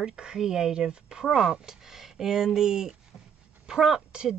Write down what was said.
Creative prompt. And the prompt